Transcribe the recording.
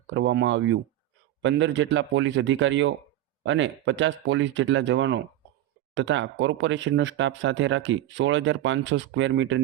કરવામાં આવ્યું. 15 જેટલા પોલીસ અધિકારીઓ અને 50 પોલીસ જેટલા જવાનો તથા કોર્પોરેશનનો સ્ટાફ સાથે રાખી 16,500 સ્ક્વેર મીટરની.